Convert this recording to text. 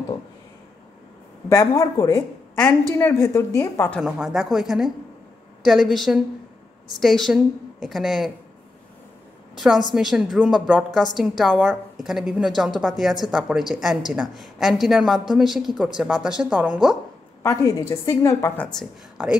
ব্যবহার করে অ্যান্টিনার ভেতর দিয়ে পাঠানো হয়। দেখো এখানে টেলিভিশন স্টেশন, এখানে ট্রান্সমিশন রুম বা ব্রডকাস্টিং টাওয়ার, এখানে বিভিন্ন যন্ত্রপাতি আছে। তারপরে যে অ্যান্টিনা, অ্যান্টিনার মাধ্যমে সে কী করছে? বাতাসে তরঙ্গ পাঠিয়ে দিচ্ছে, সিগন্যাল পাঠাচ্ছে। আর